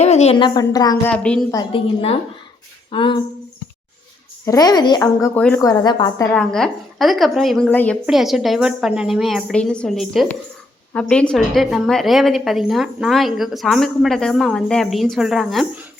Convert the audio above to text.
ரேவதி என்ன பண்ணுறாங்க அப்படின்னு பார்த்தீங்கன்னா, ரேவதி அவங்க கோயிலுக்கு வரதை பார்த்துட்றாங்க. அதுக்கப்புறம் இவங்கள எப்படியாச்சும் டைவர்ட் பண்ணணுமே அப்படின்னு சொல்லிட்டு நம்ம ரேவதி பார்த்திங்கன்னா, நான் இங்கே சாமி கும்பிடதகமாக வந்தேன் அப்படின்னு சொல்கிறாங்க.